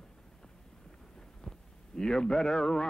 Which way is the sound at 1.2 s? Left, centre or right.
Centre.